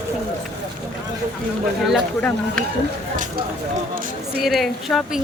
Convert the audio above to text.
ಎಲ್ಲ ಕೂಡ ಮುಗೀತು. ಸೀರೆ ಶಾಪಿಂಗ್.